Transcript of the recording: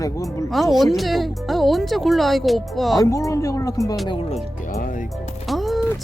물. 아, 언제? 아, 언제 골라 이거 오빠. 아니, 뭘 언제 골라? 금방 내가 골라줄게. 아이고. 아.